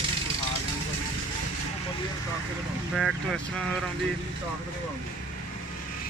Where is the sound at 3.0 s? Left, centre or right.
Centre.